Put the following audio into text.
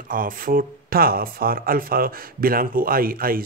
of tau for alpha belong to I. I.